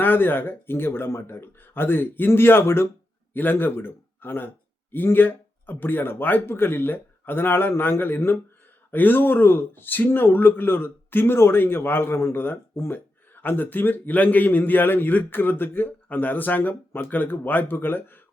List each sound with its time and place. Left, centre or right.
0.0 s a man's voice: left